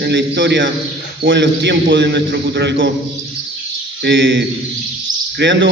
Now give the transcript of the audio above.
En la historia o en los tiempos de nuestro Cutral Có, creando.